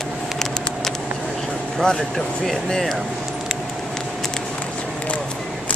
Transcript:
It's a product of Vietnam. Some more.